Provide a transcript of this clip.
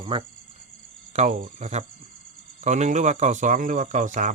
มัก 9นะครับ 91หรือว่า92หรือว่า93